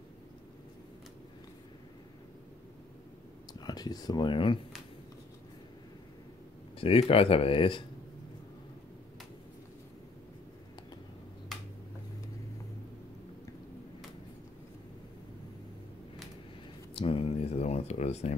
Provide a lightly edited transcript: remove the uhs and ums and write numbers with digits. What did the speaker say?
Auntie's Saloon. So these guys have A's. And these are the ones that were the same.